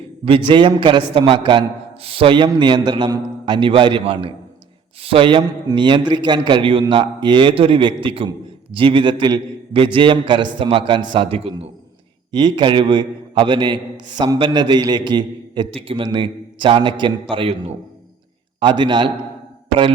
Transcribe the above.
വിജയം കരസ്ഥമാക്കാൻ സ്വയം നിയന്ത്രണം അനിവാര്യമാണ്. സ്വയം നിയന്ത്രിക്കാൻ കഴിയുന്ന ഏതൊരു വ്യക്തിക്കും ജീവിതത്തിൽ വിജയം കരസ്ഥമാക്കാൻ സാധിക്കുന്നു. ഈ കഴിവ് അവനെ സമ്പന്നതയിലേക്ക് എത്തിക്കുമെന്ന് ചാണക്യൻ പറയുന്നു. അതിനാൽ.